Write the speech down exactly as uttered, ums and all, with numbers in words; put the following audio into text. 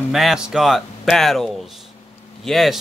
Mascot battles. Yes.